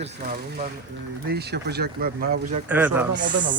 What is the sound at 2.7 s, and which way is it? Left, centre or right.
Speech, centre.